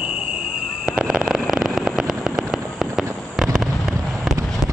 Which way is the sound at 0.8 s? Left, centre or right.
Centre.